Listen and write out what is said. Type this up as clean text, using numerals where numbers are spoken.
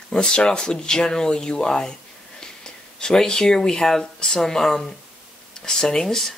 Let's start off with general UI. So right here we have some settings.